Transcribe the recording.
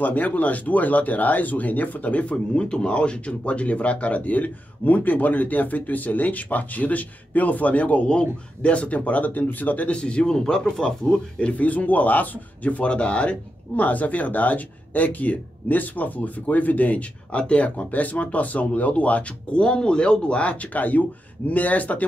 Flamengo nas duas laterais, o René também foi muito mal, a gente não pode livrar a cara dele, muito embora ele tenha feito excelentes partidas pelo Flamengo ao longo dessa temporada, tendo sido até decisivo no próprio Fla-Flu, ele fez um golaço de fora da área, mas a verdade é que nesse Fla-Flu ficou evidente, até com a péssima atuação do Léo Duarte, como o Léo Duarte caiu nesta temporada.